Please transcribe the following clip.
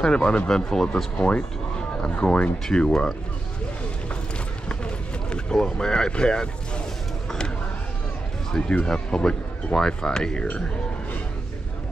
Kind of uneventful at this point. I'm going to pull out my iPad. They do have public Wi-Fi here.